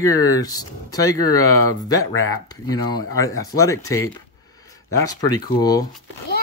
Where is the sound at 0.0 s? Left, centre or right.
Centre.